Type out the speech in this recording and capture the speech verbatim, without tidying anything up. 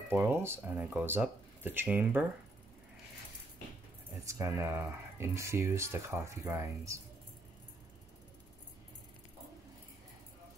Boils and it goes up the chamber. It's gonna infuse the coffee grinds.